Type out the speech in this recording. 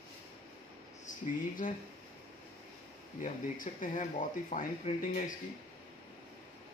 Sleeves हैं, ये आप देख सकते हैं, बहुत ही फाइन प्रिंटिंग है इसकी।